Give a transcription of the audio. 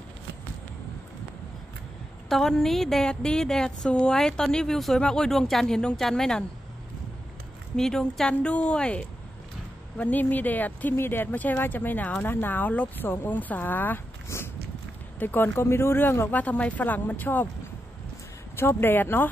ตอนนี้แดดดีแดดสวย ตอนนี้วิวสวยมาก โอ้ยดวงจันทร์เห็นดวงจันทร์ไหมนั่น มีดวงจันทร์ด้วย วันนี้มีแดดที่มีแดดไม่ใช่ว่าจะไม่หนาวนะ หนาว-2 องศา แต่ก่อนก็ไม่รู้เรื่องหรอกว่าทำไมฝรั่งมันชอบแดดเนาะ